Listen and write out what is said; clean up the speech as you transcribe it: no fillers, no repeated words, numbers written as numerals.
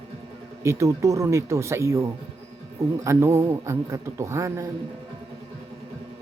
Ituturo nito sa iyo kung ano ang katotohanan.